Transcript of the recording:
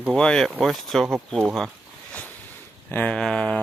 Буває ось цього плуга.